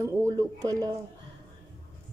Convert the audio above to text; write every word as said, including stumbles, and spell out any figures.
Ulo pala.